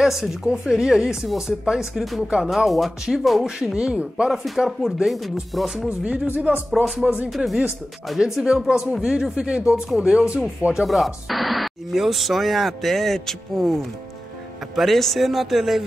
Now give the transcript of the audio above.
Esquece de conferir aí se você está inscrito no canal, ativa o sininho para ficar por dentro dos próximos vídeos e das próximas entrevistas. A gente se vê no próximo vídeo, fiquem todos com Deus e um forte abraço. E meu sonho é até, tipo, aparecer na televisão.